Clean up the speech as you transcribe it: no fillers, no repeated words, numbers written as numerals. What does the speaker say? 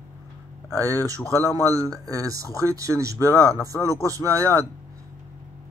שהוא חלם על זכוכית שנשברה, נפלה לו כוס מהיד.